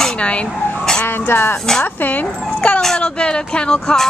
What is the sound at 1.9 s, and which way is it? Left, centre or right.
Speech, left.